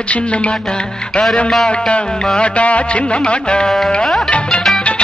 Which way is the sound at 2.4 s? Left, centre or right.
Left.